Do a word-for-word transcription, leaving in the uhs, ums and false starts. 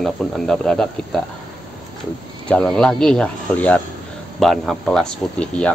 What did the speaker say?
Dimanapun Anda berada, kita jalan lagi ya, lihat bahan hampelas putih yang.